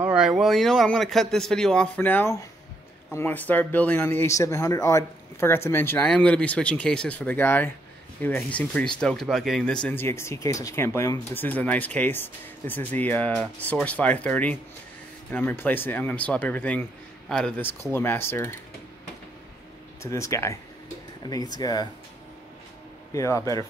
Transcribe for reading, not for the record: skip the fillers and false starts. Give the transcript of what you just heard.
Alright, well, you know what? I'm going to cut this video off for now. I'm going to start building on the A700. Oh, I forgot to mention, I am going to be switching cases for the guy. He seemed pretty stoked about getting this NZXT case, which I can't blame him. This is a nice case. This is the Source 530, and I'm replacing it. I'm going to swap everything out of this Cooler Master to this guy. I think it's going to be a lot better.